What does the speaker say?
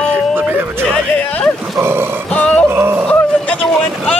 Let me have a try. Yeah. Oh, another one.